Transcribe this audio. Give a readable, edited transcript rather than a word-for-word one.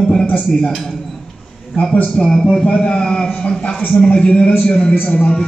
Pa ng Kastila. Tapos pagtapos ng mga jenerasyon hanggang sa umabot.